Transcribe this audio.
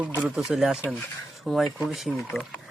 খুব দ্রুত চলে আসেন, সময় খুবই সীমিত।